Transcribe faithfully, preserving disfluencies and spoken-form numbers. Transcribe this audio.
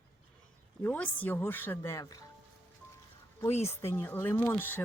І ось його шедевр. Поістині лимон.